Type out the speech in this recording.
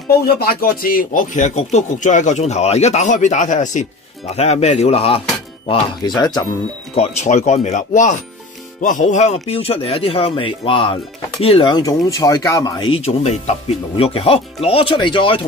煲咗8個字，我其實焗都焗咗一個鐘頭啦。而家打開俾大家睇下先，嗱，睇下咩料啦吓。哇，其實一陣個菜乾味啦，哇哇好香啊，飆出嚟一啲香味，哇！呢兩種菜加埋呢種味特別濃郁嘅，好，攞出嚟再同。